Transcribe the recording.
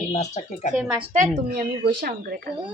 এই মাছটা কে কাটবে? সেই মাছটা তুমি আমি বসে আম করে কাটবো।